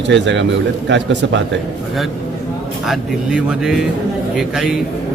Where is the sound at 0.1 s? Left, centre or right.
Right.